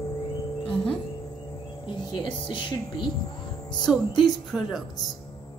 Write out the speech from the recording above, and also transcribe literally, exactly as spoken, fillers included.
Mm-hmm. Yes, it should be. So these products.